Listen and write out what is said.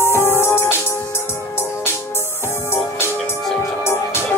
Both cranking at the same time.